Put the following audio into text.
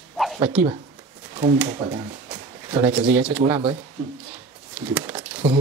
Bạch kim à? Không có phải làm. Kiểu này kiểu gì ấy cho chú làm với.